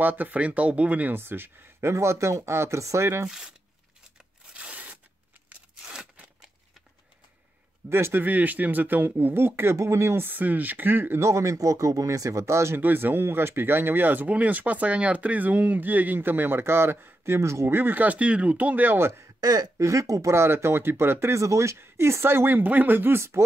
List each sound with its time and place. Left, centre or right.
0.0 s speech: right
3.3 s speech: centre
4.6 s a sound: centre
7.9 s speech: right
11.2 s speech: right
12.8 s speech: right
17.7 s speech: right
19.4 s speech: right